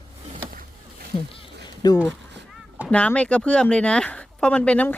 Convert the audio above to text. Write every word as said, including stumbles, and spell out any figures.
ดู น้ำไม่กระเพื่อมเลยนะ เพราะมันเป็นน้ำ